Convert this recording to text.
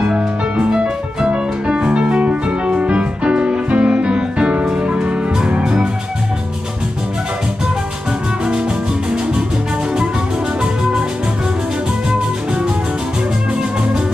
(no speech)